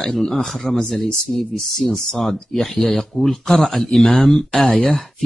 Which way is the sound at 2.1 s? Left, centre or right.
Centre.